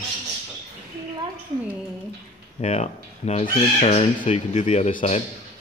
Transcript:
He loves me. Yeah. Now he's going to turn so you can do the other side.